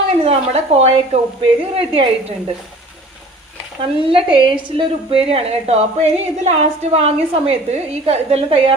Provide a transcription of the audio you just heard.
അങ്ങനെ നമ്മുടെ കോയക്ക ഉപ്പേരി റെഡി ആയിട്ടുണ്ട്. നല്ല ടേസ്റ്റിലൊരു ഉപ്പേരിയാണ് കേട്ടോ. അപ്പോൾ ഇനി ഇത് ലാസ്റ്റ് വാങ്ങിയ സമയത്ത് ഇതെല്ലാം തയ്യാറാ.